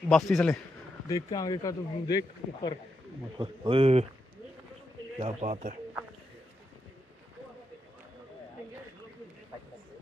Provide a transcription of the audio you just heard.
बस्ती चले। देखते हैं आगे का तो व्यू देख ऊपर। क्या बात है।